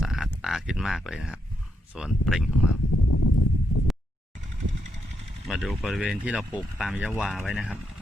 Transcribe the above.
สะอาดตาขึ้นมากเลยนะครับสวนเปร่งของเรา มาดูบริเวณที่เราปลูกปาล์มยะวาไว้นะครับ